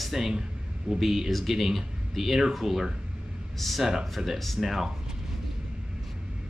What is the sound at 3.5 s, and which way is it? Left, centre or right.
Speech, centre.